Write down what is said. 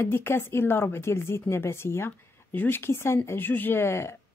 عندي كاس الا ربع ديال زيت نباتيه، جوج كيسان جوج.